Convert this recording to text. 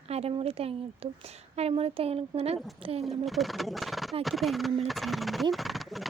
അരമുറി തേങ്ങ എടുത്തു. അരമുറി തേങ്ങ ഇങ്ങനെ തേങ്ങ നമ്മൾ കൊത്തി, ബാക്കി തേങ്ങ നമ്മൾ ചിരണ്ടി.